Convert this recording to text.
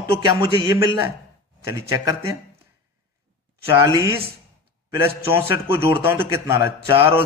तो क्या मुझे ये मिल रहा है? चलिए चेक करते हैं। 40 प्लस 64 को जोड़ता हूं तो कितना आ रहा है, 4 और।